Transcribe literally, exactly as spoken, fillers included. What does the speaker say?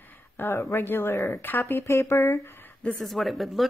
uh, regular copy paper, this is what it would look